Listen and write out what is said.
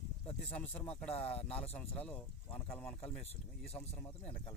ప్రతి సంవత్సరం అక్కడ 4 సంవత్సరాలు వానకాలం వానకాలం వేస్తుంటాం. ఈ సంవత్సరం మాత్రం ఎండాకాలం.